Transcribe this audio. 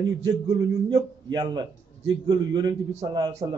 Ñu jéggalu ñun ñëpp Yàlla, jéggalu yonent bi sallallahu alayhi wa sallam.